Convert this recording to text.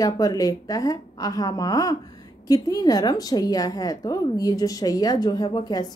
पर लेटता है। आहा माँ, कितनी नरम शैया है। तो ये जो शैया जो है वो कैसी